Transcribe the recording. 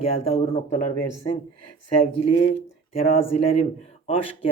Geldi, ağır noktalar versin. Sevgili terazilerim, aşk.